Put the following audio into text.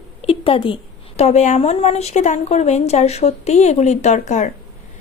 ইত্যাদি। তবে এমন মানুষকে দান করবেন যার সত্যিই এগুলির দরকার।